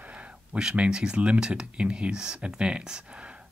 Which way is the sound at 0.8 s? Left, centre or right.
Centre.